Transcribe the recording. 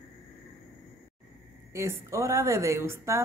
Es hora de degustar.